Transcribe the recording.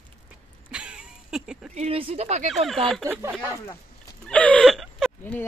Y Luisito, ¿para qué contarte? Me habla. Viene.